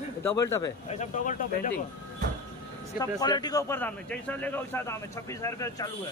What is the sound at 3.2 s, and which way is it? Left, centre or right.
A man's voice, centre.